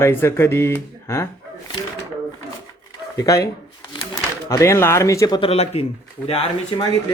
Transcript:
करायचं कधी? हा, हे काय आता यांना आर्मीचे पत्र लागतील उद्या. आर्मीचे मागितले.